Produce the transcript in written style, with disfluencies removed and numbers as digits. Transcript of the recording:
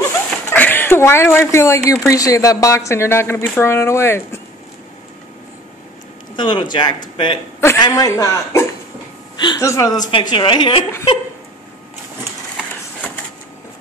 Why do I feel like you appreciate that box and you're not going to be throwing it away? It's a little jacked, but I might not. Just for this picture right here.